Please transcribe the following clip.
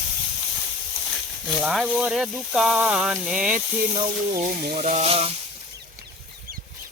લાવ્યો રે દુકાનેથી નવું મોરા.